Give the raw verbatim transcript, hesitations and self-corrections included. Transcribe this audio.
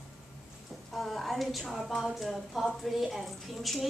Uh, I will talk about the poverty and country.